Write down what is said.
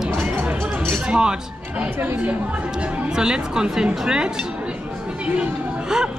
It's hot. I'm telling you. So let's concentrate.